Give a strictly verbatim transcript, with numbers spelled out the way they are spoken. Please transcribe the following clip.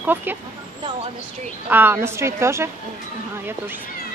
Парковке? No, on the street. А, на street тоже? Ага, я тоже.